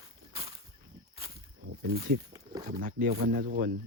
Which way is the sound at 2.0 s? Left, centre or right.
Right.